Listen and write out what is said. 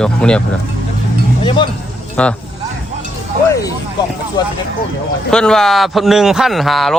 อยู่มื้อนี้เพิ่นน่ะ ฮะ เพิ่นว่า 1,500